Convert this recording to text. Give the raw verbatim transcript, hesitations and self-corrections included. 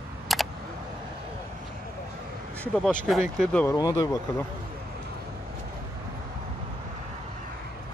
Şurada başka renkleri de var. Ona da bir bakalım.